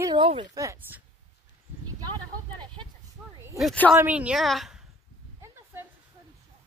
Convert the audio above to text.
Get it over the fence. You gotta hope that it hits a tree. I mean, yeah. And the fence is pretty short.